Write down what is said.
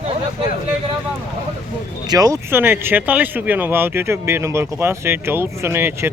1446 રૂપિયાનો ભાવ થયો છે. 2 નંબર કપાસ છે, 1400.